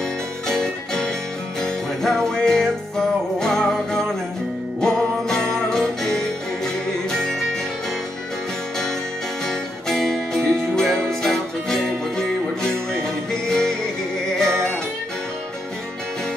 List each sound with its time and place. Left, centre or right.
0.5 s music: centre
9.5 s music: centre